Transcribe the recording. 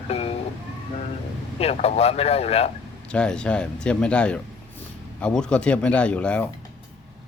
คือ เทียบกับว้าไม่ได้อยู่แล้ว ใช่ใช่เทียบไม่ได้ อาวุธก็เทียบไม่ได้อยู่แล้ว